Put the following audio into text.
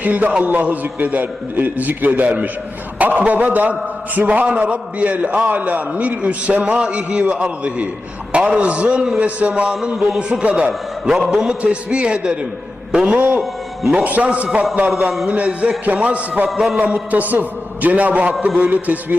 Şekilde Allah'ı zikredermiş. Akbaba da Sübhane Rabbiyel A'la mil'ü semaihi ve arzihi. Arzın ve semanın dolusu kadar Rabbimi tesbih ederim. Onu noksan sıfatlardan münezzeh, kemal sıfatlarla muttasıf Cenab-ı Hakk'ı böyle tesbih